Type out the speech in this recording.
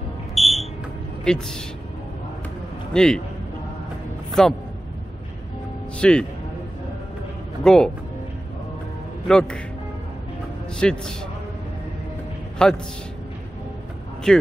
1、2、3、4、5、6、7、8、9。